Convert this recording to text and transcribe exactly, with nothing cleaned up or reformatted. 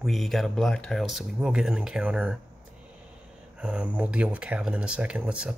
We got a black tile, so we will get an encounter. Um, we'll deal with Cavan in a second. Let's up.